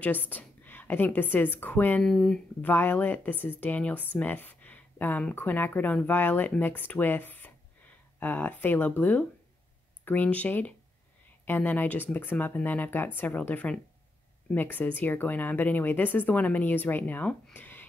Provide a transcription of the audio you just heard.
I think this is Quin Violet. This is Daniel Smith. Quinacridone Violet mixed with Phthalo Blue, green shade. And then I just mix them up, and then I've got several different mixes here going on. But anyway, this is the one I'm going to use right now.